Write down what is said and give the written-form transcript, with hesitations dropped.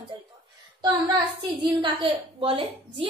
সঞ্চালিত হয়। তো আমরা আসছি জিন কাকে বলে। জিন।